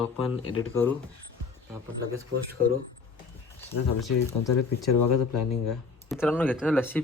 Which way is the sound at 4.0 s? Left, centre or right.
Centre.